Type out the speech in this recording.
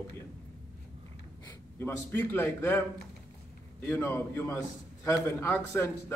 You must speak like them, you must have an accent.